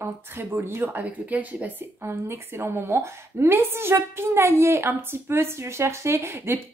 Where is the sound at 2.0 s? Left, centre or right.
Right.